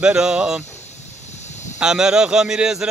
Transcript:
Bera Emer Axa Mîrê.